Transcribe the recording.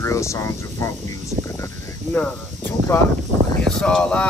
Drill songs or funk music or none of that? Nah, Tupac. It's all I.